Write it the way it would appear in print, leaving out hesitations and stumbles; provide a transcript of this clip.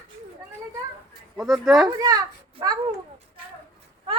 ওদের দে। বাবু যা, বাবু।